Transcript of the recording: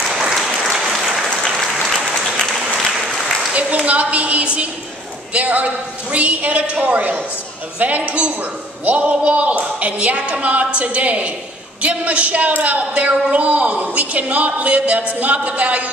It will not be easy. There are 3 editorials, Vancouver, Walla Walla, and Yakima Today. Give them a shout out, they're wrong. We cannot live, that's not the value.